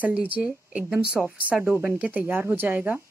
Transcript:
लीजिए, एकदम सॉफ्ट सा डो बन के तैयार हो जाएगा।